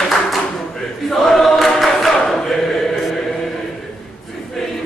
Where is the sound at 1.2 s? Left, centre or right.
Centre.